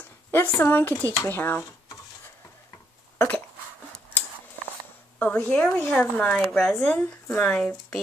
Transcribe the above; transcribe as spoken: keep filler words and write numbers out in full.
If someone could teach me how. Okay. Over here we have my resin, my